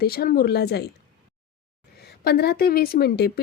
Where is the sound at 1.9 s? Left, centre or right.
Left.